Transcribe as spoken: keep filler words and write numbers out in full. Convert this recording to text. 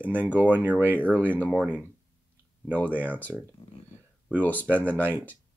and then go on your way early in the morning." "No," they answered. "We will spend the night.